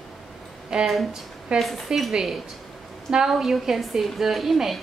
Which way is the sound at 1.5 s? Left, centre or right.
Centre.